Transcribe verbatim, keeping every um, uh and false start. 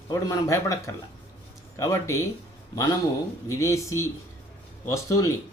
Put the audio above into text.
కాబట్టి మనం భయపడక్కర్లా. కాబట్టి మనము విదేశీ వస్తువుల్ని.